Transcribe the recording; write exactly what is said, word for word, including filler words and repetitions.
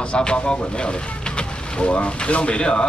三包包过没有咧？无啊，这拢卖了啊。